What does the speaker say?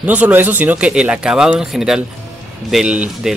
No solo eso, sino que el acabado en general del